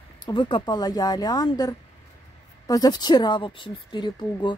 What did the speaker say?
Выкопала я олеандр позавчера, в общем, с перепугу.